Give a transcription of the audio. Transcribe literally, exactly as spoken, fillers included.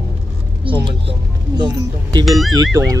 दो मिनट दो मिनट दो minute. She will eat only.